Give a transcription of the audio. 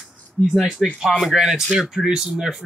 These nice big pomegranates, they're producing their